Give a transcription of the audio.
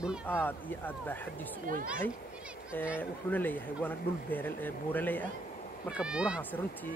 Dhul aad iyo aad baaxaddiisu u weyn tahay, wuxuuna leeyahay, waana dhul buuraley ah. Marka buurahaasi runtii.